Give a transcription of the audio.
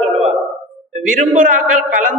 சொல்லுவார். விரும்புறாக்கள் கலந்து.